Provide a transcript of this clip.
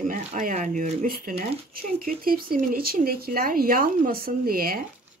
Ayarlıyorum üstüne. Çünkü tepsimin içindekiler yanmasın diye.